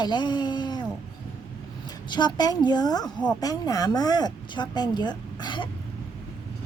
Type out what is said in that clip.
แล้ว ชอบแป้งเยอะห่อแป้งหนามาก ชอบแป้งเยอะ